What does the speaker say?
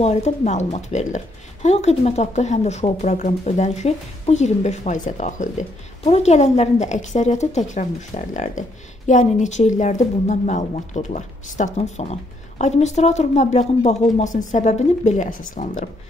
Barədə məlumat verilir. Həm xidmət haqqı, həm də şou proqram ödənişi bu 25%-ə daxildir. Bura gələnlərin də əksəriyyəti təkrar müştərilərdir. Yəni neçə illərdir bundan məlumatlıdırlar. Sitatın sonu. Administrator məbləğin baha olmasının səbəbini belə əsaslandırıb.